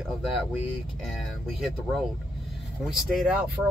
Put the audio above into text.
Of that week, and we hit the road. And we stayed out for a